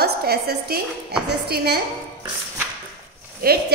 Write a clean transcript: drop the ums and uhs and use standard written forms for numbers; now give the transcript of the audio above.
SST में 8।